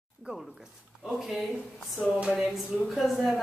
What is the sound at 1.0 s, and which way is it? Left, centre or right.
Speech, centre.